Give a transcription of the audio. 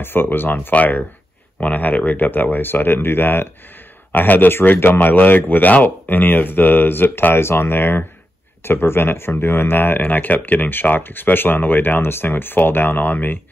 Foot was on fire when I had it rigged up that way, so I didn't do that. I had this rigged on my leg without any of the zip ties on there to prevent it from doing that, and I kept getting shocked, especially on the way down. This thing would fall down on me.